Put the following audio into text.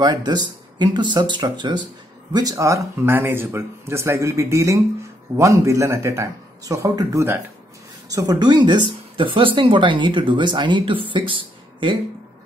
Divide this into substructures which are manageable, just like we'll be dealing one villain at a time. So how to do that? So for doing this, the first thing what I need to do is I need to fix a